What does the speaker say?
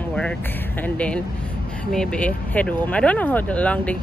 Work and then maybe head home. I don't know how long the